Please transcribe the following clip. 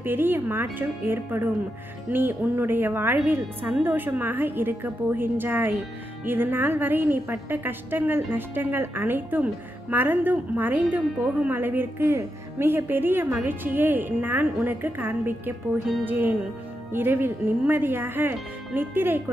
பெரிய மாற்றம் ஏற்படும். நீ உன்னுடைய வாழ்வில் சந்தோஷமாக இருக்க போகின்றாய். இது நாள் வரை நீ பட்ட கஷ்டங்கள் நஷ்டங்கள் அனைத்தும் மறந்தும் மறைந்தும் போகும் அளவிற்கு மிக பெரிய மகிழ்ச்சியை நான் உனக்கு காண்பிக்கப் போகின்றேன். இரவில் நிம்மதியாக நித்திரை.